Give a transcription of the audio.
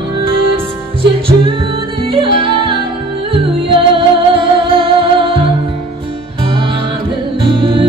Lips she drew the hallelujah. Hallelujah.